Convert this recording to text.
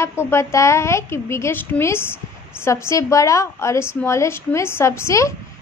आपको बताया है कि बिगेस्ट मीन्स सबसे बड़ा और स्मॉलेस्ट मीन्स सबसे।